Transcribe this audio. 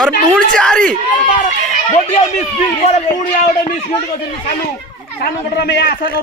ପୁଣି 4। ଗୋଟିଏ ମିସଫିଲ୍ଡ ପରେ ପୁଣି ଆଉ ଗୋଟେ ମିସଫିଲ୍ଡ କରିଛନ୍ତି ସାନୁ। ସାନୁଙ୍କଠାରୁ ଆମେ ଆଶା।